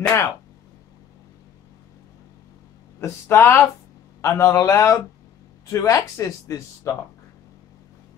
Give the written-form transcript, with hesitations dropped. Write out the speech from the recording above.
Now, the staff are not allowed to access this stock.